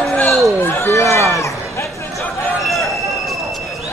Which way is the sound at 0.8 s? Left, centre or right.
Left.